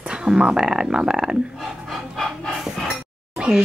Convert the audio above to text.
My bad, my bad. Here's